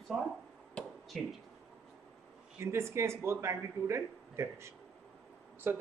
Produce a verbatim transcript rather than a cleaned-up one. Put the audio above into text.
On changing. In this case, both magnitude and direction. So.